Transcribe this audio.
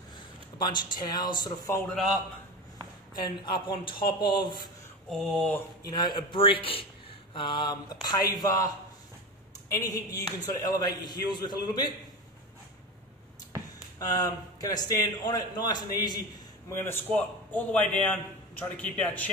A bunch of towels sort of folded up and up on top of, or, you know, a brick, a paver, anything that you can sort of elevate your heels with a little bit. Gonna stand on it nice and easy. And we're gonna squat all the way down and try to keep our chest.